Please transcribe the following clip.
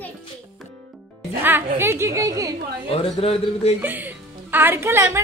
ആ, കഴിക്ക് കഴിക്ക്. ഓരോരുത്തരോരുത്തർ കഴിക്കും. ആർക്കാ ലെമൺ?